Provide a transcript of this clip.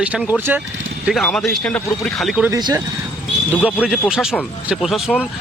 Stand করছে, ঠিক আছে, আমাদের স্ট্যান্ডটা পুরোপুরি খালি করে দিয়েছে। দুর্গাপুরের যে প্রশাসন, সে প্রশাসন।